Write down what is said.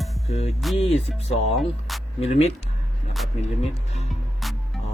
คือ 22มิลลิเมตรนะครับมิลลิเมตร